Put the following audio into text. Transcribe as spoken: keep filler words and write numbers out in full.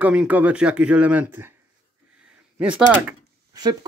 Kominkowe czy jakieś elementy. Więc tak, szybko.